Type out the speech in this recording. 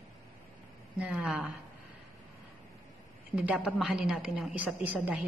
Na dapat mahalin natin ang isa't isa dahil